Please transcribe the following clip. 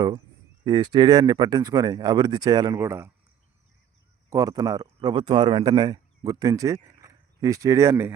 ఈ స్టేడియాన్ని పట్టించుకొని అభివృద్ధి చేయాలని కూడా కోరుతున్నారు. ప్రభుత్వం వారు వెంటనే గుర్తించి ఈ స్టేడియాన్ని.